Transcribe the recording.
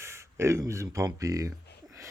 Evimizin pampiği.